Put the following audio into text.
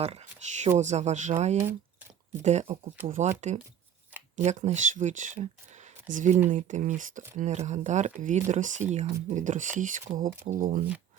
Що заважає деокупувати якнайшвидше, звільнити місто Енергодар від росіян, від російського полону?